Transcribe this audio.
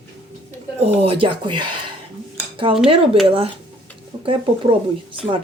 О, дякую. Кав не робила. Таке попробуй, смачно.